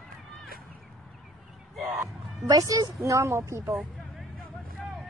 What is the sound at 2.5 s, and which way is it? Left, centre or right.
Speech, right.